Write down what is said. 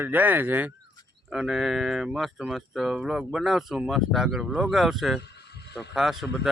જાય છે અને મસ્ત મસ્ત વ્લોગ બનાવશું, મસ્ત આગળ વ્લોગ આવશે, તો ખાસ બધા.